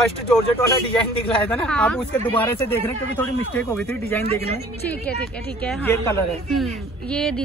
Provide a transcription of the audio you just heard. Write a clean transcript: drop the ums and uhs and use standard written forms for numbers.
First georgette वाला design दिखलाया था ना, आप उसके दोबारा से देख रहे हैं क्योंकि थोड़ी मिस्टेक हो गई थी डिजाइन देखने में। ठीक है, ठीक है, ठीक है। ये कलर है। ये।